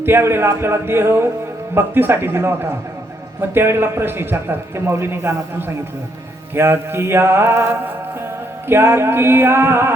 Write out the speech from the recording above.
त्यावेळेला आपल्याला देह भक्तीसाठी दिला होता. मग त्यावेळेला प्रश्न विचारतात, ते माऊलीने गाण्यातून सांगितलं, क्या किया क्या किया.